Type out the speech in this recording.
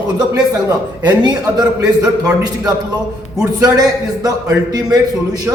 खंयचो प्लेस सांगना, any other place जर थर्ड डिस्ट्रिक्ट जातलो, Curchorem is the ultimate solution.